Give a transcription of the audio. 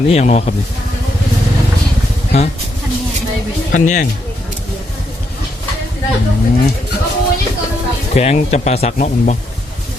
นี่อย่างนอครับนี่ ฮะ พันแยง แขวงจำปาสักเนาะมันบ่